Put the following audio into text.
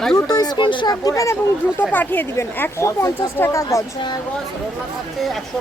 দ্রুত স্ক্রিনশট দিবেন এবং দ্রুত পাঠিয়ে দিবেন। 150 টাকা গজ। রোলনা থাকছে।